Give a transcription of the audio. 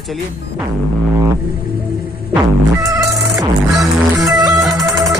चलिए।